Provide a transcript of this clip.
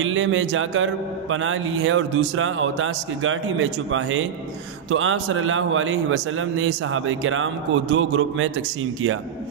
किले में जाकर पनाह ली है और दूसरा औतास की घाटी में छुपा है। तो आप सल्लल्लाहु अलैहि वसल्लम ने सहाबा किराम को दो ग्रुप में तकसीम किया।